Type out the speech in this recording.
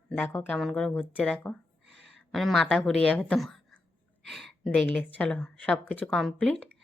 দেখো কেমন করে ঘুরছে, দেখো মানে মাথা ঘুরিয়ে যাবে তোমার দেখলে। চলো সব কিছু কমপ্লিট।